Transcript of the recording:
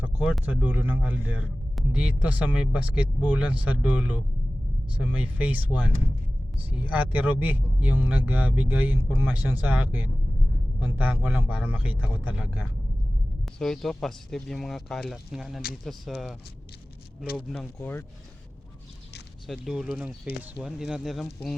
Sa court sa dulo ng Alder. Dito sa may basketballan sa dulo, sa may phase 1. Si Ate Ruby yung nagbigay impormasyon sa akin. Puntahan ko lang para makita ko talaga. So ito, positive yung mga kalat nga nandito sa loob ng court, sa dulo ng phase 1. Di natin alam kung